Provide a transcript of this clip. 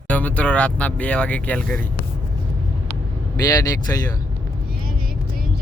તો મિત્રો, રાતના 2 વાગે કેલગરી, 2:01 થઈ છે.